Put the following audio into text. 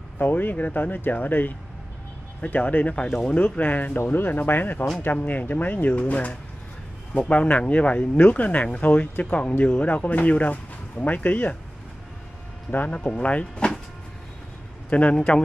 Tối cái nó tới nó chở đi, nó chở đi nó phải đổ nước ra, đổ nước ra nó bán là khoảng 100.000 cho mấy nhựa mà. Một bao nặng như vậy, nước nó nặng thôi chứ còn nhựa đâu có bao nhiêu đâu, còn mấy ký à. Đó, nó cũng lấy. Cho nên trong.